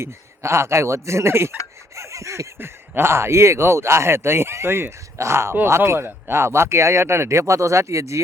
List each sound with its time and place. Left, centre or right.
0.0 s speech: right
2.0 s a sound: right
2.6 s speech: right